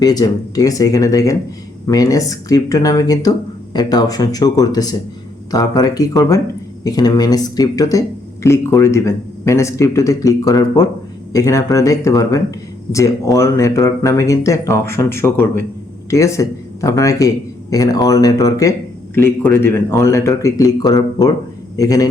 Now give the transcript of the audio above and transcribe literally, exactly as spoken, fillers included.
পেয়ে যাবেন, ঠিক আছে? এখানে দেখেন ম্যানেজ ক্রিপ্টো নামে কিন্তু একটা অপশন শো করতেছে। তো আপনারা কি করবেন, এখানে ম্যানেজ ক্রিপ্টোতে ক্লিক করে দিবেন। ম্যানেজ ক্রিপ্টোতে ক্লিক করার পর এখানে আপনারা দেখতে পারবেন যে অল নেটওয়ার্ক নামে কিন্তু একটা অপশন শো করবে, ঠিক আছে? তো আপনারা কি এখানে অল নেটওয়ার্কে ক্লিক করে দিবেন। অল নেটওয়ার্কে ক্লিক করার পর এখানে।